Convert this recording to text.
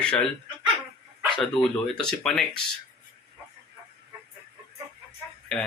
Sa dulo. Ito si Panex. Ayan.